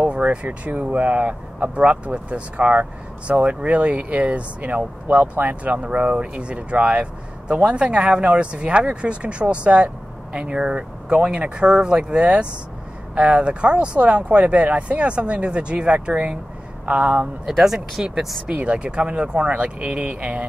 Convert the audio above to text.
Over if you're too abrupt with this car. So it really is, you know, well planted on the road, easy to drive. The one thing I have noticed, if you have your cruise control set and you're going in a curve like this, the car will slow down quite a bit. And I think it has something to do with the G-vectoring. It doesn't keep its speed. Like you come into the corner at like 80 and